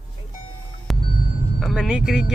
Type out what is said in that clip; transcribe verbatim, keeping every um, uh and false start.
અમે નીકળી ગયા.